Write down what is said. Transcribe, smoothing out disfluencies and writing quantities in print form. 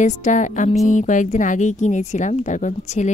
ড্রেসটা আমি কয়েকদিন আগেই কিনেছিলাম, তার কারণ ছেলে।